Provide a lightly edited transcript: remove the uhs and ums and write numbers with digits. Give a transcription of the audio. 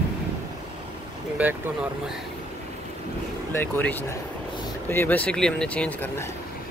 Back to normal like original. तो ये basically हमने चेंज करना है।